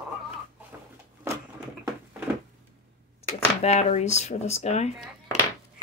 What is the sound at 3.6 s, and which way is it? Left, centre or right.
Speech, left.